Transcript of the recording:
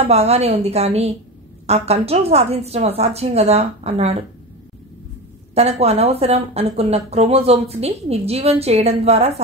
బాగానే ఉంది, కానీ ఆ కంట్రోల్ సాధించడం అసాధ్యం కదా అన్నాడు. తనకు అనవసరం అనుకున్న క్రోమోజోమ్స్ని నిర్జీవం చేయడం ద్వారా.